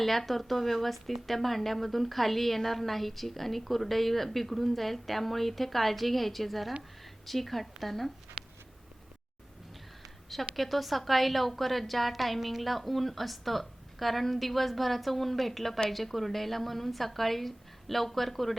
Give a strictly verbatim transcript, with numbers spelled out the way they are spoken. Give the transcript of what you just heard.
तर तो व्यवस्थित त्या भांड्यामधून खाली येणार नाही चीक आणि कुरडई बिघडून जाईल. त्यामुळे इथे काळजी घ्यायची जरा चीक हटताना. शक्यतो सकाळी लवकरच ज्या टायमिंगला ऊन असतं, कारण दिवसभराचं ऊन भेटलं पाहिजे कुरडईला, म्हणून सकाळी लवकर कुरडई.